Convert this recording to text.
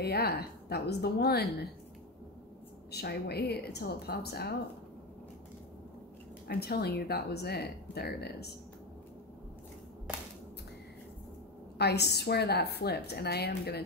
Yeah, that was the one. Should I wait until it pops out? I'm telling you, that was it. There it is. I swear that flipped, and I am gonna